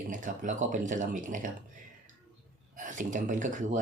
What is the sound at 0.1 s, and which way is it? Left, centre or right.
Speech, right.